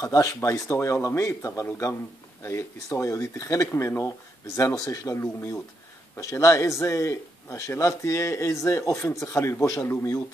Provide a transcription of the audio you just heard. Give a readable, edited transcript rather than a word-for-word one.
חדש בהיסטוריה העולמית, אבל הוא גם, ההיסטוריה היהודית היא חלק ממנו, וזה הנושא של הלאומיות. והשאלה תהיה איזה אופן צריכה ללבוש הלאומיות.